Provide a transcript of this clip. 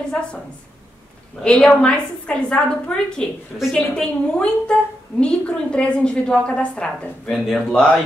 Fiscalizações. Ele é o mais fiscalizado por quê? Porque ele tem muita microempresa individual cadastrada. Vendendo lá.